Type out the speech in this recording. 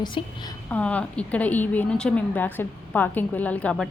ఇక్కడ ఈ వే నుంచే మేము బ్యాక్ సైడ్ పార్కింగ్కి వెళ్ళాలి కాబట్టి.